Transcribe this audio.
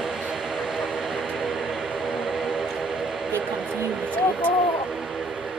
Get confused.